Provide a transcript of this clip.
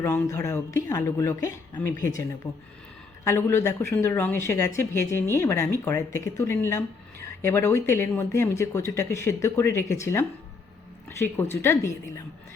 রং ধরা অবধি আলুগুলোকে আমি ভেজে নেব। আলুগুলো দেখো সুন্দর রং এসে গেছে, ভেজে নিয়ে এবার আমি কড়াই থেকে তুলে নিলাম। এবার ওই তেলের মধ্যে আমি যে কচুটাকে সেদ্ধ করে রেখেছিলাম সেই কচুটা দিয়ে দিলাম।